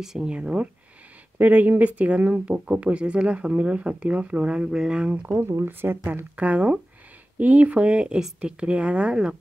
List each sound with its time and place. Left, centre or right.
0.0 s speech: centre
5.4 s speech: right
6.3 s speech: centre